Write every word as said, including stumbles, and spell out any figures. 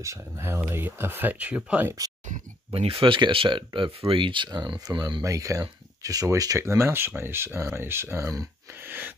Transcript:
And how they affect your pipes. When you first get a set of reeds um, from a maker, just always check the mouth size. Uh, um,